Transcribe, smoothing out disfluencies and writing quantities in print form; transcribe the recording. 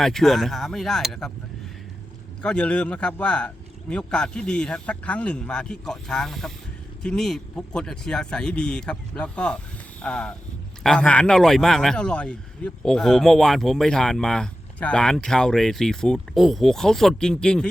เชื่อนะ หาไม่ได้นะครับ ก็อย่าลืมนะครับว่ามีโอกาสที่ดีนะครับสักครั้งหนึ่งมาที่เกาะช้างนะครับ ที่นี่ผู้คนอัธยาศัยดีครับ แล้วก็ อาหารอร่อยมากนะ อาหารอร่อยเรียบ โอ้โห เมื่อวานผมไปทานมา ใช่ ร้านชาวเรซีฟู้ดโอ้โหเขาสดจริง